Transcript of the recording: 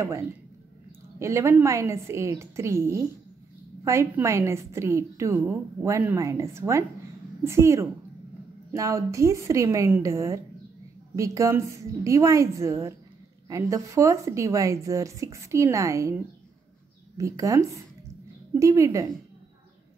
11. 11 minus 8, 3. 5 minus 3, 2. 1 minus 1, 0. Now this remainder becomes divisor and the first divisor 69 becomes dividend.